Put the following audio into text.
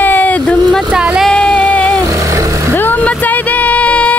धुम मचाले, धुम मचाइदे।